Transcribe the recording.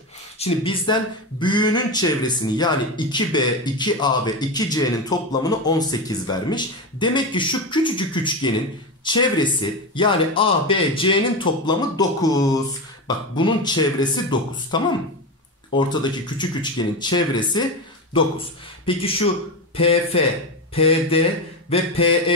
Şimdi bizden büyüğünün çevresini yani 2B, 2A ve 2C'nin toplamını 18 vermiş. Demek ki şu küçücük üçgenin çevresi yani A, B, C'nin toplamı 9. Bak bunun çevresi 9, tamam mı? Ortadaki küçük üçgenin çevresi 9. Peki şu PF, PD ve PE.